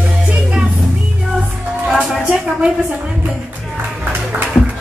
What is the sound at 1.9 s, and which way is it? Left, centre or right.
Music, centre.